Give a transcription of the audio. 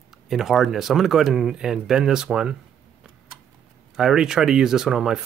in hardness. So I'm going to go ahead and bend this one. I already tried to use this one on my